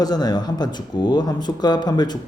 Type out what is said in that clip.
하잖아요. 한판 축구, 함수값 판별축.